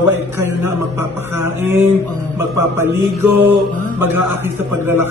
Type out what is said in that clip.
Ay kayo na ang magpapakain, magpapaligo, mag-aakit sa paglalakad.